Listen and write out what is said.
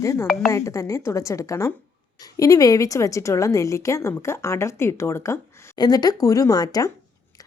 ഇത് നന്നായിട്ട് തന്നെ തുടച്ചെടുക്കണം. ഇനി വേവിച്ച് വെച്ചിട്ടുള്ള നെല്ലിക്ക നമുക്ക് അടർത്തി ഇട്ട് കൊടുക്കാം. എന്നിട്ട് കുരു മാറ്റാം.